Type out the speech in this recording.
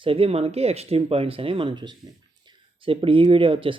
So ఇవి మనకి extreme points అనేవి మనం చూసుకున్నాం. సో ఇప్పుడు ఈ వీడియో వచ్చేసి.